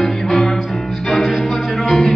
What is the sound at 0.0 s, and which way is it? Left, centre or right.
Music, centre.